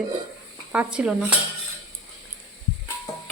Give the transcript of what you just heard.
পাচ্ছিল না।